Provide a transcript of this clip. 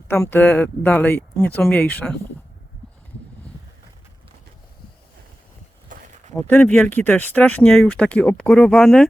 Tamte dalej nieco mniejsze. O, ten wielki też strasznie już taki obkorowany.